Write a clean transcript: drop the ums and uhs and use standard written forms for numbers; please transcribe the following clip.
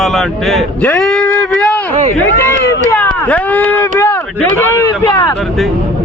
అంటే జై విపిఆర్! జై విపిఆర్! జై విపిఆర్! అందరిది.